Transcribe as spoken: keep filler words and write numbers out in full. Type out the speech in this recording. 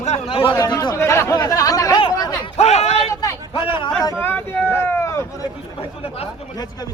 चला, चला, आता काय बोलत नाही.